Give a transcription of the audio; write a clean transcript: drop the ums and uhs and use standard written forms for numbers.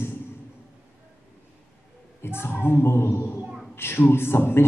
It's a humble, true submission.